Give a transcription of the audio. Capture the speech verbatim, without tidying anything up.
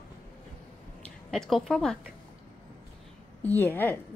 Let's go for a walk. Yes.